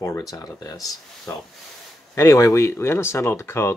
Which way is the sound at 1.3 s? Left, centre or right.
Left.